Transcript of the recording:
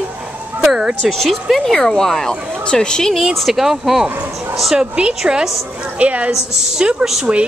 3rd, so she's been here a while. So she needs to go home. So Beatrice is super sweet.